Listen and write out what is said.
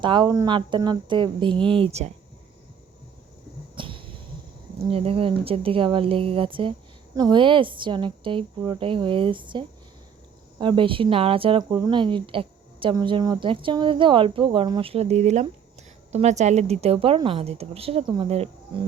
তাও নাড়তে নাড়তে ভেঙেই যায়। দেখো নিচের দিকে আবার লেগে গেছে, হয়ে এসছে অনেকটাই, পুরোটাই হয়ে এসছে। আর বেশি নাড়াচাড়া করবো না, এক চামচের মতো, এক চামচের অল্প গরম মশলা দিয়ে দিলাম। তোমরা চাইলে দিতেও পারো, না দিতে পারো, সেটা তোমাদের।